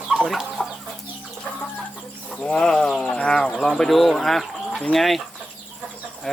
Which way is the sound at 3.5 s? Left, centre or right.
Centre.